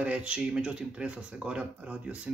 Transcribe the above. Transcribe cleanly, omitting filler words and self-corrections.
Reći, međutim tresla se gora, rodio se.